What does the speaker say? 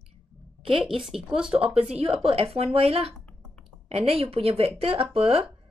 Okay, is equals to opposite you apa? F1Y lah. And then you punya vector apa?